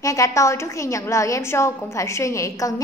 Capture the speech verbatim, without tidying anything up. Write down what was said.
Ngay cả tôi trước khi nhận lời game show cũng phải suy nghĩ cân nhắc.